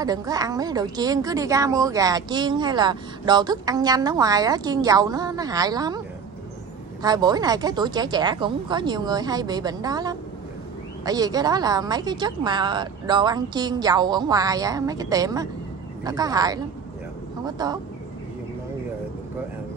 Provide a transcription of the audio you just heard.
Đừng có ăn mấy đồ chiên, cứ đi ra mua gà chiên hay là đồ thức ăn nhanh ở ngoài á, chiên dầu nó hại lắm. Thời buổi này cái tuổi trẻ trẻ cũng có nhiều người hay bị bệnh đó lắm. Tại vì cái đó là mấy cái chất mà đồ ăn chiên dầu ở ngoài á, mấy cái tiệm á, nó có hại lắm, không có tốt. Ông nói đừng có ăn.